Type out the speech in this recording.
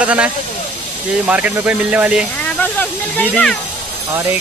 था ना कि मार्केट में कोई मिलने वाली है। हाँ, बस बस मिल गई। दीदी और एक।